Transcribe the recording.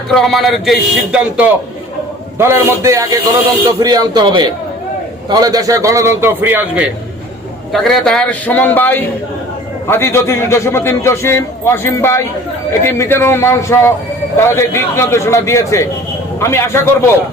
রহমানের যেই সিদ্ধান্ত, দলের মধ্যে আগে গণতন্ত্র ফিরিয়ে আনতে হবে, তাহলে দেশে গণতন্ত্র ফিরিয়ে আসবে। জাকারিয়া তাহের সুমন ভাই, হাজী জসিমউদ্দিন জসিম, ওয়াসিম ভাই, এটি মিজানুর রহমান সহ তারা যে দিক নির্দেশনা দিয়েছে, আমি আশা করব।